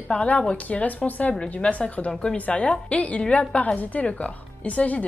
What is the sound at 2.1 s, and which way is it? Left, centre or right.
Speech, centre.